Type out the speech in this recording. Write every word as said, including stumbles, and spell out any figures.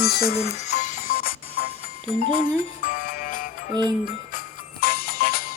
Söyleyeyim. Döndü ne? Beğendi.